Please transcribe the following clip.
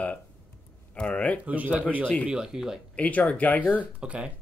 All right. Who do you like? Who do you like? Who do you like? Who do you like? H.R. Giger. Okay.